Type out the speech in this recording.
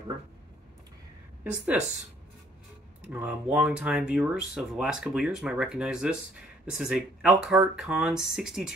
Is this. Longtime viewers of the last couple of years might recognize this. This is a Elkhart Con 62